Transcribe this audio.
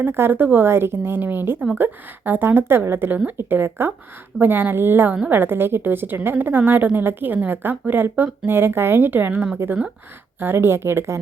കറുത്തു പോകാതിരിക്കുന്നതിന് വേണ്ടി നമുക്ക് തണുത്ത വെള്ളത്തിലൊന്ന് ഇട്ട് വെക്കാം. അപ്പോൾ ഞാനെല്ലാം ഒന്ന് വെള്ളത്തിലേക്ക് ഇട്ട് വെച്ചിട്ടുണ്ട്. എന്നിട്ട് നന്നായിട്ടൊന്ന് ഇളക്കി ഒന്ന് വെക്കാം. ഒരല്പം നേരം കഴിഞ്ഞിട്ട് വേണം നമുക്കിതൊന്ന് റെഡിയാക്കി എടുക്കാൻ.